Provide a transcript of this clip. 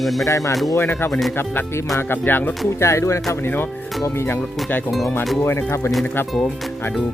เงินไม่ได้มาด้วยนะครับ วันนี้ครับลักกี้มากับยางรถคู่ใจด้วยนะครับ วันนี้เนาะก็มียางรถคู่ใจของน้องมาด้วยนะครับ วันนี้นะครับผมดู